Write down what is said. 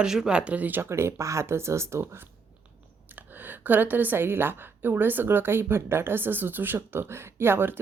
अर्जुन मात्र तिच्याकडे पाहतच असतो. खरं तर सायलीला एवढं सगळं काही भन्नाट असं सुचू शकतं यावरती.